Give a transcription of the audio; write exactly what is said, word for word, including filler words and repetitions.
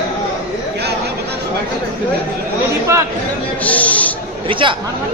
Richa.